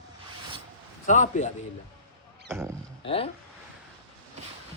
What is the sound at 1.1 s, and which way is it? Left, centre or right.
Speech, left.